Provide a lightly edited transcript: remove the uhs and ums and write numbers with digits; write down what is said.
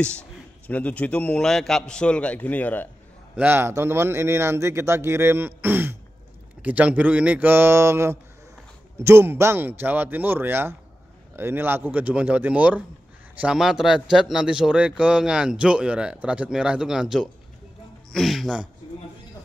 97 itu mulai kapsul kayak gini ya, Rek. Lah, teman-teman, ini nanti kita kirim Kijang biru ini ke Jombang, Jawa Timur ya. Ini laku ke Jombang, Jawa Timur. Sama Trajet nanti sore ke Nganjuk ya, Rek. Trajet merah itu Nganjuk. Nah.